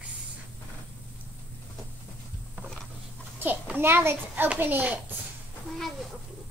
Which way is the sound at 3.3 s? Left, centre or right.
Right.